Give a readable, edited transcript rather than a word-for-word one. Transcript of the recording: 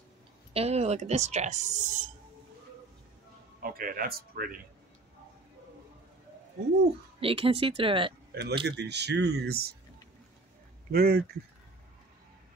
Oh, look at this dress. Okay, that's pretty. Ooh. You can see through it. And look at these shoes. Look.